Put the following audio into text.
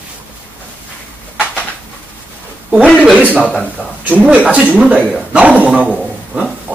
그 원리가 여기서 나왔다니까. 중국에 같이 죽는다 이거야. 나오도 못하고. 어?